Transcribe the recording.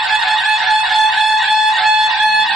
(no speech)